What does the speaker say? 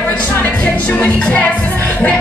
Trying to catch you when he passes.